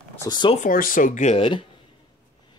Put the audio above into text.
So far so good.